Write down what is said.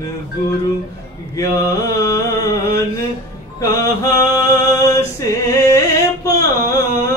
गुरु ज्ञान कहाँ से?